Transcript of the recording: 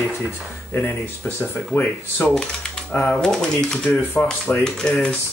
In any specific way. So what we need to do firstly is